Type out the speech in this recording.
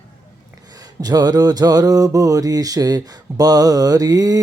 ঝরো ঝরো বরিশে বারি।